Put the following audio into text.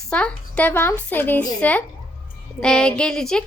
Devam serisi gelecek.